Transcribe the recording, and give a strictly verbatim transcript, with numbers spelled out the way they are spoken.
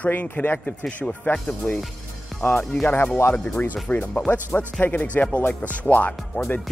Train connective tissue effectively, uh, you gotta have a lot of degrees of freedom. But let's, let's take an example like the squat or the